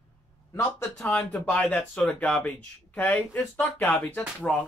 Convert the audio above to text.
Not the time to buy that sort of garbage, okay? It's not garbage, that's wrong.